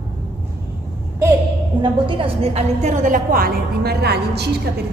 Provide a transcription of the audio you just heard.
È una bottega all'interno della quale rimarrà all'incirca per